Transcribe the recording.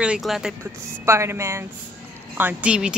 Really glad they put Spider-Man's on DVD.